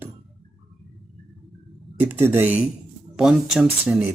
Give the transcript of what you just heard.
ইবতেদায়ী পঞ্চম শ্রেণীর।